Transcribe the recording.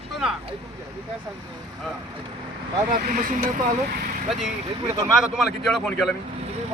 ना. ऐकून घ्या, मी काय सांगतो, काल रात्री मशीन नव्हतं आलं. कधी? इथून मागं तुम्हाला किती वेळा फोन केला मी? तुम्ही.